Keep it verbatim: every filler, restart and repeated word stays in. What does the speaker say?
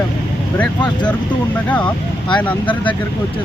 Breakfast జరుగుతూ ఉండగా ఆయన అందరి దగ్గరకు వచ్చేసి.